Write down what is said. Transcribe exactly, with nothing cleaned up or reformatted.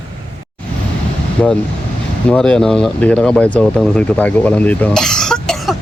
Don, kunwari ano, di ka nakabayad sa utang, tapos nagtatago ka lang dito.